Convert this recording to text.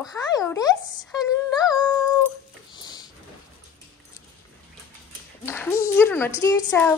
Hi, Otis. Hello. You don't know what to do yourself.